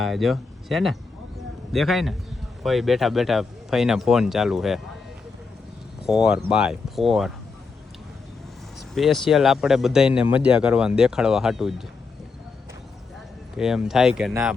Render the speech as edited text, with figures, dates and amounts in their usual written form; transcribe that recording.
હા, જો છે ને, દેખાય ને? ફઈ બેઠા બેઠા ફઈના ફોન ચાલુ છે. 4x4 special આપણે બધાને મજા કરવાની દેખાડવા હાટું જ, કે એમ થાય કે ના.